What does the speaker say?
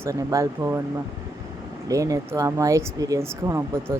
અને બાલભવનમાં, એટલે એને તો આમાં એક્સપિરિયન્સ ઘણો બધો.